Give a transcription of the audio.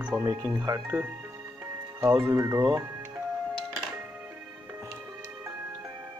For making hut. House we will draw.